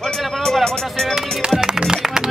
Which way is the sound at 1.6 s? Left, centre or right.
Right.